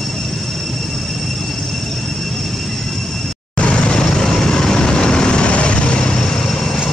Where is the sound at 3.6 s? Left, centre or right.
Left.